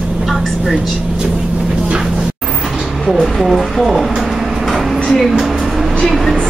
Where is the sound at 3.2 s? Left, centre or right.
Centre.